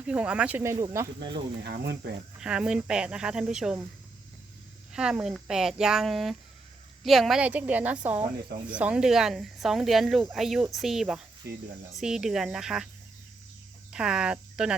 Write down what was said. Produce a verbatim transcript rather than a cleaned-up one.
พี่หงเอามาชุดแม่ลูกเนาะ ชุดแม่ลูกนี่หาหมื่นแปด ห้าหมื่นแปดนะคะ ท่านผู้ชมห้าหมื่นแปดยังเลี้ยงมาได้จักเดือนนะสอง ตอนนี้สองเดือน สองเดือนสองเดือนลูกอายุสี่บ่ สี่เดือนแล้ว สี่เดือนนะคะ ถ้าตัวนั้น